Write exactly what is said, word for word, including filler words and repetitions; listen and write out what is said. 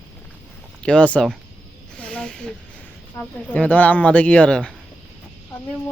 কেউ আছো? তুমি তোমার আম্মাদের কি করো? আমি।